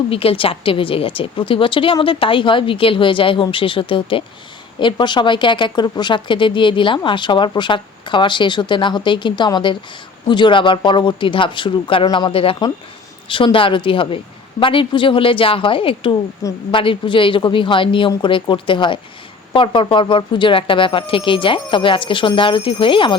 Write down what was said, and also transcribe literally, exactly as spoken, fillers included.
বিকেল চারটে বেজে গেছে। প্রতি বছরই আমাদের তাই হয়, বিকেল হয়ে যায় হোম শেষ হতে হতে। এরপর সবাইকে এক এক করে প্রসাদ খেতে দিয়ে দিলাম। আর সবার প্রসাদ খাওয়া শেষ হতে না হতেই কিন্তু আমাদের পুজোর আবার পরবর্তী ধাপ শুরু, কারণ আমাদের এখন সন্ধ্যা আরতি হবে। বাড়ির পুজো হলে যা হয়, একটু বাড়ির পুজো এইরকমই হয়, নিয়ম করে করতে হয়, পরপর পরপর পুজোর একটা ব্যাপার থেকেই যায়। তবে আজকে সন্ধ্যা আরতি হয়েই আমাদের।